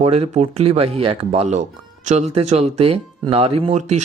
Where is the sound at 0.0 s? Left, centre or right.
Right.